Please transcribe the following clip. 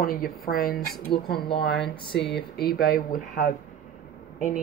One of your friends, look online, see if eBay would have any.